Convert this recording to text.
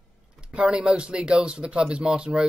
Apparently, most league goals for the club is Martin Rose.